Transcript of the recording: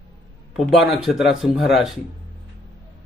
ಪುಬ್ಬ ನಕ್ಷತ್ರ, ಸಿಂಹರಾಶಿ.